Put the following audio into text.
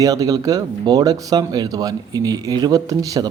വിദ്യാർത്ഥികൾക്ക് board exam എഴുതുവാൻ ഇനി 75%